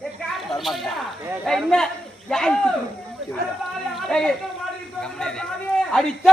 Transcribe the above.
என்ன யார்? ஏய், அடிச்சா.